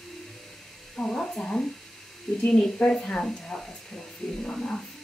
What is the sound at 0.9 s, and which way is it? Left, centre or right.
Speech, left.